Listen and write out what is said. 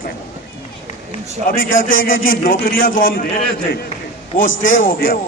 अभी कहते हैं कि जी नौकरियां तो हम दे रहे थे, वो स्टे हो गया।